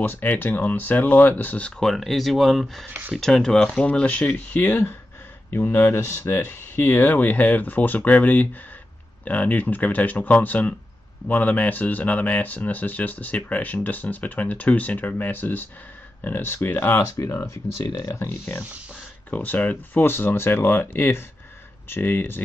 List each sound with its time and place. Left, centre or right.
0.0 s speech: left
1.8 s speech: centre
2.9 s speech: right
3.2 s speech: centre; by 22.4 s left